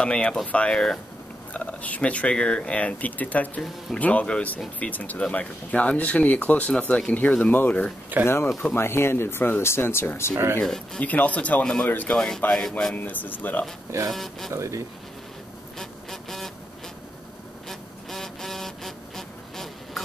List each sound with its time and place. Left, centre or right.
0.0 s speech: centre
8.1 s speech: right
8.7 s speech: left
10.3 s speech: right
10.6 s speech: centre
11.1 s speech: centre
14.1 s speech: centre
14.5 s speech: right
15.8 s vehicle: centre
17.6 s vehicle: centre